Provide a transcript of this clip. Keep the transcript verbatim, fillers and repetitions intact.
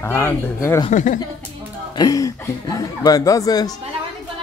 Ah, de veras. Bueno, entonces.